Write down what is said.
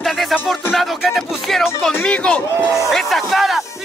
Tan desafortunado que te pusieron conmigo. Esa cara.